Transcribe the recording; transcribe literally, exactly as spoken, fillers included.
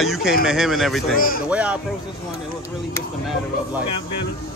You came to him and everything. So the way I approached this one, it was really just a matter of like.